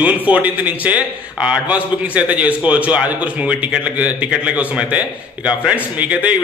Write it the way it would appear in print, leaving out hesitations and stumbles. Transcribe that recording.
June 14th నుంచే advance bookings అయితే చేసుకోవచ్చు ఆదిపురుష్ మూవీ టికెట్ల కోసం అయితే. ఇక ఫ్రెండ్స్, మీకైతే ఈ